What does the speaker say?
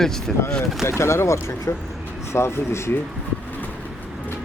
Çitin. Evet, lekeleri var çünkü. Safi dişi.